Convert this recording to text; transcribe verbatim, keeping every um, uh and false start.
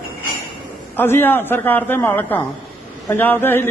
اسیں آ سرکار دے مالک ہاں، پنجاب دے اسیں۔